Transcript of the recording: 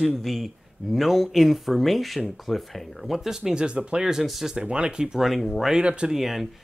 To the no information cliffhanger. What this means is the players insist they want to keep running right up to the end.